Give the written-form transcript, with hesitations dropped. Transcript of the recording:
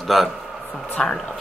Done. Some turn up.